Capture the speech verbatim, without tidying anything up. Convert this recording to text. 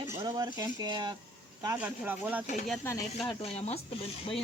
બરોબર, કેમ કે કાગળ થોડા ગોલા થઈ ગયા હતા ને એટલા હાટુ અહીંયા મસ્ત બની.